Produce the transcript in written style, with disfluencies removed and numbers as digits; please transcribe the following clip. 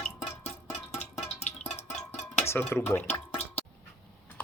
Це труба.